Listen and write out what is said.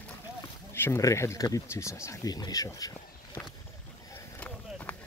شم الريحة الكاليبتوس اصاحبي هنا، شوف شوف.